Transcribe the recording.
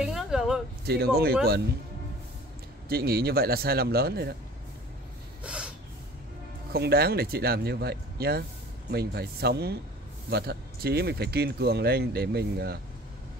Chị đừng có nghĩ quẩn. Chị nghĩ như vậy là sai lầm lớn rồi đó. Không đáng để chị làm như vậy nhá. Mình phải sống và thậm chí mình phải kiên cường lên để mình.